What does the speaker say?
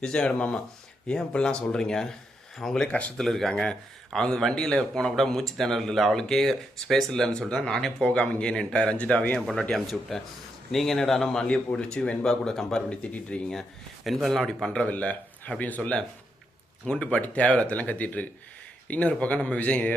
விஜயோட மாமா, ஏன் இப்படிலாம் சொல்கிறீங்க, அவங்களே கஷ்டத்தில் இருக்காங்க, அவங்க வண்டியில் போனால் கூட மூச்சு திணறல் இல்லை, அவளுக்கே ஸ்பேஸ் இல்லைன்னு சொல்லிட்டு தான் நானே போகாமல் இங்கேயே நின்ட்டேன். ரஞ்சிதாவையும் என் பொண்டாட்டி அமுச்சு விட்டேன். நீங்கள் என்னடானா மல்லிகை பிடிச்சி வெண்பா கூட கம்பேர் பண்ணி திட்டிகிட்டு இருக்கீங்க, வெண்பாலாம் அப்படி பண்ணுறவில்லை அப்படின்னு சொல்ல குண்டு பாட்டி தேவையில்லாதெல்லாம் கத்திட்டு இருக்கு. இன்னொரு பக்கம் நம்ம விஜய்.